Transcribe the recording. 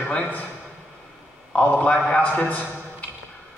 Lengths, all the black gaskets.